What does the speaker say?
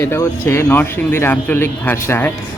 এটা হচ্ছে নরসিংদীর আঞ্চলিক ভাষায়।